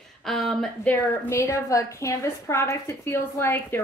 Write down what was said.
They're made of a canvas product, it feels like. They're